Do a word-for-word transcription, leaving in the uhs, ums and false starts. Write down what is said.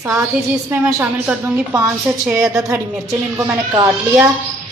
साथ ही जी इसमें मैं शामिल कर दूंगी पाँच से छः अदद हरी मिर्चें, जिनको मैंने काट लिया।